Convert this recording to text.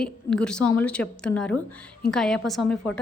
గురుస్వాములు చెప్తున్నారు. ఇంకా అయ్యప్ప స్వామి ఫోటో.